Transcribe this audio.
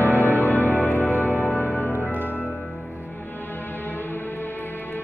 (no speech)